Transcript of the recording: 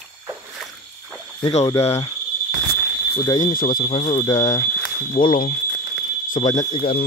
Ini kalau udah ini Sobat Survival udah bolong sebanyak ikan.